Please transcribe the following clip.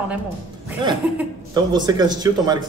Né, amor? É. Então você que assistiu, tomara que